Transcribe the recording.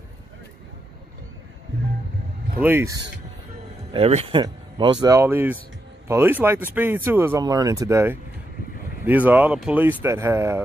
Police. Most of all these police like to speed too, as I'm learning today. These are all the police that have.